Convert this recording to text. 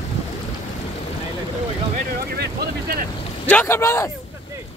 Joker brothers.